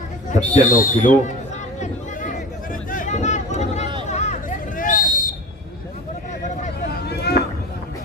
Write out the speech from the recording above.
97 kilo.